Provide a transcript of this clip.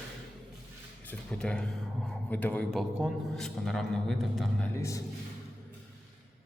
Тут буде видовий балкон з панорамним видом там на ліс.